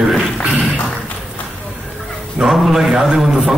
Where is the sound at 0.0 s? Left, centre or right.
Centre.